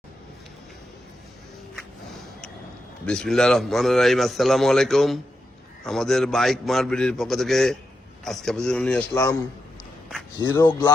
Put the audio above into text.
বিসমিল্লাহির রহমানির রহিম। আসসালামু আলাইকুম। আমাদের বাইক মার্ট বিডির পক্ষ থেকে আজকে আপনাদের জন্য নিয়ে আসলাম হিরো।